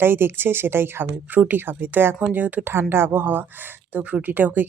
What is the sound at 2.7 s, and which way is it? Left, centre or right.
Speech, right.